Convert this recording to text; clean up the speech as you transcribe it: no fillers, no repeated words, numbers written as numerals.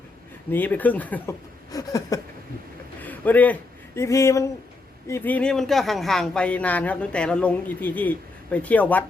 หนีไปครึ่งครับ วันนี้ EP นี้มันก็ห่างๆไปนานครับ ตั้งแต่เราลง EP ที่ไปเที่ยววัด